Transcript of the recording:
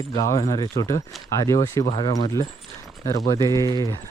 एक गाव येणार आहे छोटं आदिवासी भागामधलं, नर्मदे.